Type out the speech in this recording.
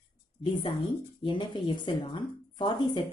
Design NFA epsilon for the set.